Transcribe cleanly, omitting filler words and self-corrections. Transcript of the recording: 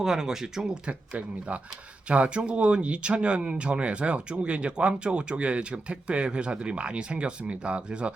가는 것이 중국 택배입니다. 자, 중국은 2000년 전후에서요. 중국의 이제 광저우 쪽에 지금 택배 회사들이 많이 생겼습니다. 그래서